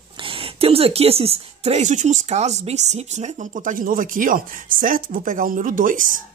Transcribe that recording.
Temos aqui esses três últimos casos, bem simples, né? Vamos contar de novo aqui, ó, certo? Vou pegar o número 2.